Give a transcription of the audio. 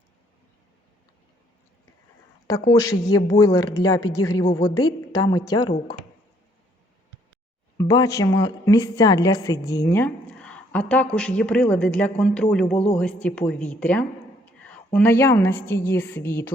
Також є бойлер для підігріву води та миття рук. Бачимо місця для сидіння, а також є прилади для контролю вологості повітря. У наявності є світло.